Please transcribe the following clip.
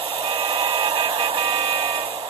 (no speech)